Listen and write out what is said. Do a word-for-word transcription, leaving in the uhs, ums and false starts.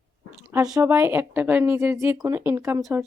আর সবাই একটা করে নিজের যে কোনো ইনকাম সোর্স।